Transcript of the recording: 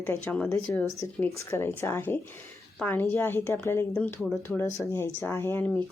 त्याच्यामध्येच व्यवस्थित मिक्स करायचं आहे. पाणी जे आहे ते आपल्याला एकदम थोडं थोडंसं घ्यायचं आहे आणि मिक्स.